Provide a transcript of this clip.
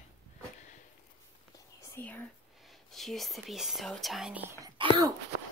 Can you see her? She used to be so tiny. Ow!